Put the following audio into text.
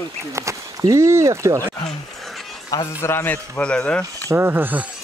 Ehtiyot. Aziz Rametov bo'ladi. Ha.